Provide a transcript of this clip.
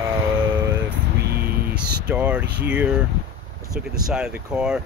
If we start here, let's look at the side of the car.